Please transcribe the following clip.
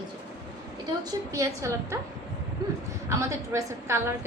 এটা হচ্ছে পেঁয়াজ কালারটা। আমাদের ড্রেসের কালার।